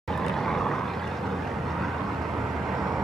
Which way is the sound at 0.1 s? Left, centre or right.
Centre.